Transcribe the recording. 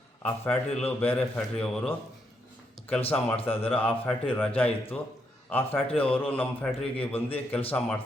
ಆ ಫ್ಯಾಕ್ಟ್ರಿಲೂ ಬೇರೆ ಫ್ಯಾಕ್ಟ್ರಿಯವರು ಕೆಲಸ ಮಾಡ್ತಾಯಿದ್ದಾರೆ. ಆ ಫ್ಯಾಕ್ಟ್ರಿ ರಜಾ ಇತ್ತು. ಆ ಫ್ಯಾಕ್ಟ್ರಿಯವರು ನಮ್ಮ ಫ್ಯಾಕ್ಟ್ರಿಗೆ ಬಂದು ಕೆಲಸ ಮಾಡ್ತಾ.